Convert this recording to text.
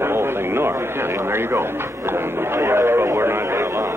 The whole thing north. Yeah, well, there you go. And that's what we're not going to allow.